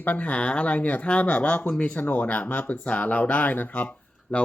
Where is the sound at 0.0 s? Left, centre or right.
Left.